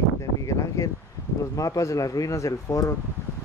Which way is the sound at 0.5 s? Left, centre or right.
Left.